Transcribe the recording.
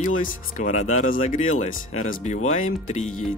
Сковорода разогрелась. Разбиваем 3 яйца.